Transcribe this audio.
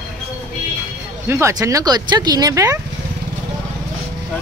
তুমি পছন্দ করছো, কি নেবে?